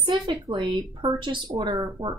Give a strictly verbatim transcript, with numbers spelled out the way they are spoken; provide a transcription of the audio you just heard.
Specifically, purchase order work.